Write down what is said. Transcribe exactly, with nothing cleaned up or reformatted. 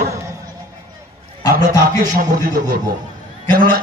আমরা তাকে সম্বর্ধিত করব, কেননা।